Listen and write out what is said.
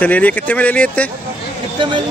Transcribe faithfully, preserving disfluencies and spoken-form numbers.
ले लिए, कितने में ले लिए इतने? कितने में?